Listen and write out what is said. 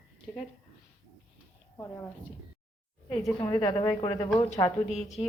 ঠিক আছে, পরে আবার আসছি। এই যে তোমাদের দাদাভাই করে দেবো, ছাতু দিয়েছি।